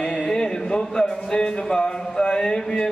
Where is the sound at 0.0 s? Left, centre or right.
Centre.